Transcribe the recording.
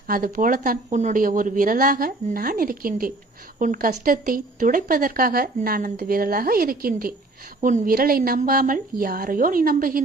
அதுபோலத்தான் உன்னுடைய ஒரு விரலாக நான் இருக்கின்றேன். உன் கஷ்டத்தை துடைப்பதற்காக நான் அந்த விரலாக இருக்கின்றேன். உன் விரலை நம்பாமல் யாரையோ நீ நம்புகின்றாய்.